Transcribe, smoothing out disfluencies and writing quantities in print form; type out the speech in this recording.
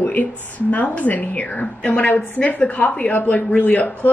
It smells in here. And when I would sniff the coffee up like really up close,